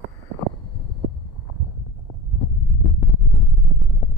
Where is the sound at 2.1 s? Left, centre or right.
Left.